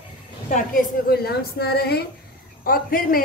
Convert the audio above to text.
ताकि इसमें कोई लम्स ना रहे। और फिर मैं